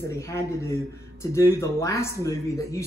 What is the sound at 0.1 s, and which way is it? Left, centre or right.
Speech, centre.